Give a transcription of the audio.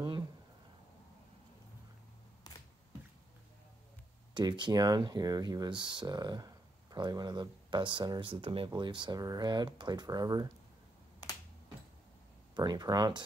Dave Keon, who he was probably one of the best centers that the Maple Leafs ever had, played forever. Bernie Parent.